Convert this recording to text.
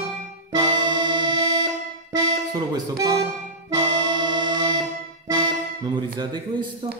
Solo questo. Memorizzate questo.